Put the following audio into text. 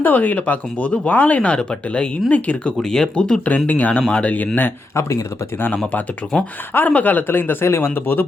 அந்த வகையில் பார்க்கும்போது வாழைநாறு பட்டில் இன்னைக்கு இருக்கக்கூடிய புது ட்ரெண்டிங்கான மாடல் என்ன அப்படிங்கிறத பற்றி தான் நம்ம பார்த்துட்ருக்கோம். ஆரம்ப காலத்தில் இந்த சேலை வந்தபோது